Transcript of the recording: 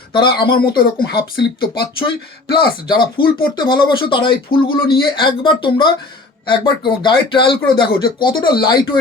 তারা আমার মতো এরকম হাফ স্লিভ তো পাচ্ছই। প্লাস যারা ফুল পরতে ভালোবাসো তারা এই ফুলগুলো নিয়ে একবার তোমরা একবার গায়ে ট্রায়াল করে দেখো যে কতটা লাইট।